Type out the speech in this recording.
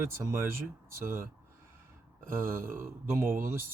Це межі, це домовленості.